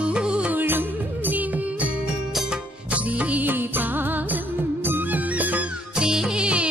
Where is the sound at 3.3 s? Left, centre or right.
Right.